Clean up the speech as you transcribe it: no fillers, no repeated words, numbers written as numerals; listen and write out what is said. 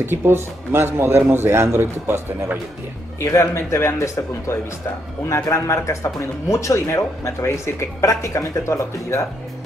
Equipos más modernos de Android que puedas tener hoy en día. Y realmente vean de este punto de vista, una gran marca está poniendo mucho dinero, me atrevería a decir que prácticamente toda la utilidad,